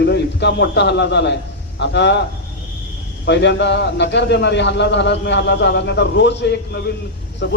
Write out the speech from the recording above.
इतका मोठा हल्ला झालाय. आता पहिल्यांदा नकार देणारे, हल्ला झालाच नाही, हल्ला झाला नाही. आता रोज एक नवीन सबूत.